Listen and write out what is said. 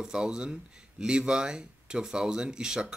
12,000, Levi 12,000,